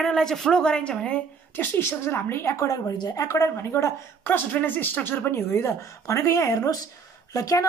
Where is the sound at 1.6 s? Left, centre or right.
Left.